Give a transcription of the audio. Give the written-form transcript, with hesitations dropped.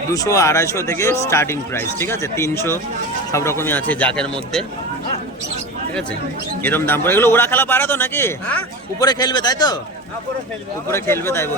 200-250 থেকে starting price, ঠিক আছে? 300 সব রকমই আছে জাকের মধ্যে, ঠিক আছে? এরকম দাম পড়ে। এগুলো ওরা খেলা পারা তো নাকি? উপরে খেলবে তাই তো? উপরে খেলবে তাই।